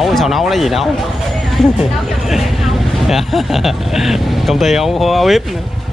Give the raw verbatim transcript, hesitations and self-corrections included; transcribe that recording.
Sao nấu lấy gì nấu? Công ty không có bếp nữa.